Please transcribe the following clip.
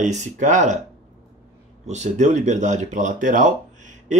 Esse cara, você deu liberdade para a lateral.